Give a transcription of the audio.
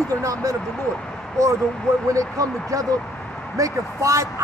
Are not men of the Lord. Or when they come together, making 5